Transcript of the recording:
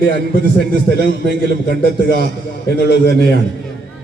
50 saint സ്ഥലമെങ്കിലും കണ്ടെത്തുക എന്നുള്ളത് തന്നെയാണ്.